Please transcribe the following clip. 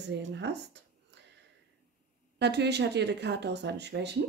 Gesehen hast. Natürlich hat jede Karte auch seine Schwächen.